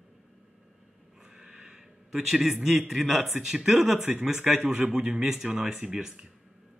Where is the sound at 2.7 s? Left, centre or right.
Centre.